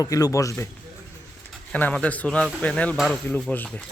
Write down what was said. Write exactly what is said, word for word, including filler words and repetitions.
Kilo বসবে। এখানে আমাদের সোলার প্যানেল বারো কিলো বসবে।